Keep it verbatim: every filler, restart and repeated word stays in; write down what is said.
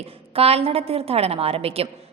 കാൽനട തീർത്ഥാടനം ആരംഭിക്കും.